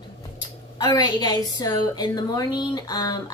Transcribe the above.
Alright, you guys, so in the morning,